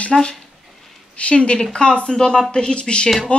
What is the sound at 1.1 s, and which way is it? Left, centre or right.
Speech, left.